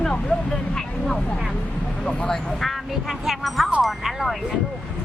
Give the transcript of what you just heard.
นมลูกเดินขายขนมจ้ะ ขนมอะไรครับ มีแคงแคงมะพร้าวอ่อนอร่อยนะลูก